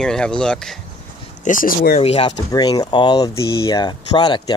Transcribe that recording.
Here and have a look. This is where we have to bring all of the product